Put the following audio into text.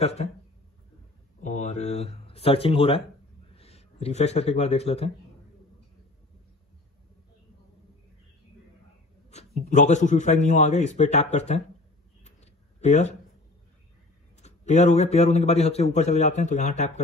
करते हैं और सर्चिंग हो रहा है, रिफ्रेश करके एक बार देख लेते हैं। रॉकर्स 255 नियो आ गए, इस पर टैप करते हैं, पेयर हो गया। पेयर होने के बाद ये सबसे ऊपर चले जाते हैं, तो यहाँ टैप।